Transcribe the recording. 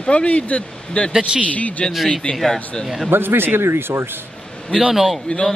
Probably the chi generating cards then. Yeah. But it's basically resource. We don't know. We don't.